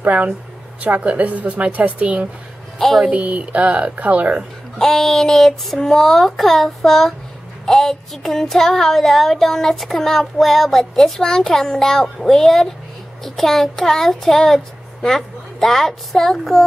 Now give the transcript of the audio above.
Brown chocolate. This was my testing for the color. And it's more colorful. As you can tell how the other donuts come out well, but this one comes out weird. You can kind of tell it's not that circle.